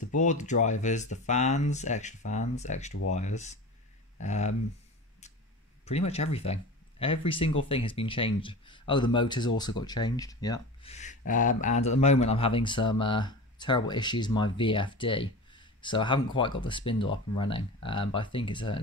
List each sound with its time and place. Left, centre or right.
0.1 s speech: centre
5.9 s speech: centre